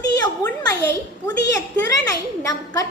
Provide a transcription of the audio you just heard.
புதிய உண்மையை, புதிய திறனை நம்.